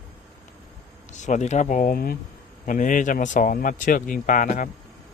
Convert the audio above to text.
สวัสดีครับผม วันนี้จะมาสอนมัดเชือกยิงปลานะครับ